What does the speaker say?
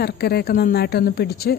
ശർക്കരയൊക്കെ നന്നായിട്ടൊന്ന് പിടിച്ച്.